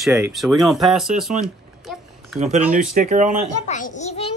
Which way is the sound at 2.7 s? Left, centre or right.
Right.